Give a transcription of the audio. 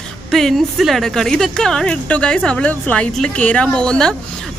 Pencil അടക്കമാണ്. ഇതൊക്കെയാണ് കേട്ടോ guys അവള് ഫ്ലൈറ്റിൽ കയറാൻ പോകുന്ന.